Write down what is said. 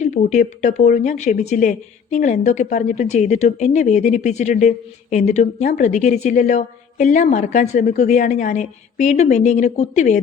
പൂട്ടിയിട്ടപ്പോഴും ഞാൻ ക്ഷമിച്ചില്ലേ? നിങ്ങൾ എന്തൊക്കെ പറഞ്ഞിട്ടും ചെയ്തിട്ടും എന്നെ വേദനിപ്പിച്ചിട്ടുണ്ട്. എന്നിട്ടും ഞാൻ പ്രതികരിച്ചില്ലല്ലോ. എല്ലാം മറക്കാൻ ശ്രമിക്കുകയാണ് ഞാൻ. വീണ്ടും എന്നെ ഇങ്ങനെ കുത്തി.